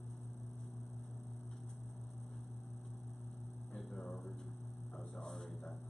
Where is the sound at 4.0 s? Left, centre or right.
Left.